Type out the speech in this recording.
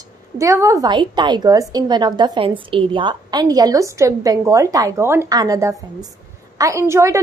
There were white tigers in one of the fenced area and yellow striped Bengal tiger on another fence. I enjoyed a